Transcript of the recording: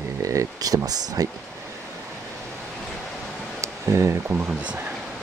来てます。はい。こんな感じですね。